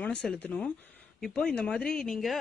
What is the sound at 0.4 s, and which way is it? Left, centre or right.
Speech, left.